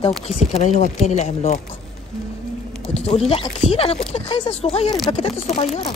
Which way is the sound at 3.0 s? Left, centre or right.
Left.